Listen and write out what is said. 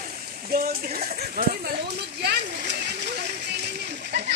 Uy, malunod yan. Huwag mo i-ano ang tenga niyan.